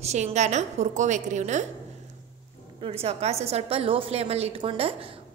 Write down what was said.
ಶೇಂಗಾನ ಹುರ್ಕೋಬೇಕ್ರಿ ಇವನ್ನ. ನೋಡಿ, ಸಾವಕಾಶ ಸ್ವಲ್ಪ ಲೋ ಫ್ಲೇಮಲ್ಲಿ ಇಟ್ಕೊಂಡು.